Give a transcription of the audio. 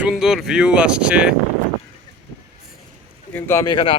সুন্দর ভিউ আসছে, কিন্তু আমি এখানে।